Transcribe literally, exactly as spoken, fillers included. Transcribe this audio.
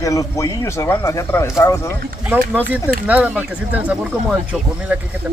Que los pollillos se van así atravesados, ¿no? No, no sientes nada más que sientes el sabor como el chocomil aquí que te...